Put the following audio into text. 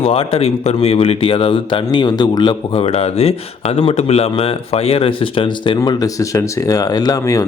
Water இம்பர்மியபிலிட்டி, அதாவது தண்ணி வந்து உள்ளே போக விடாது. அது மட்டும் இல்லாமல் fire resistance, thermal resistance எல்லாமே.